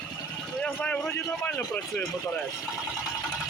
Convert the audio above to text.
Ну, я знаю, вроді нормально працює моторець.